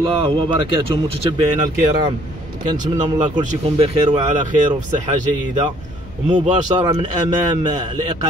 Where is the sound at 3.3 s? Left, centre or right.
Right.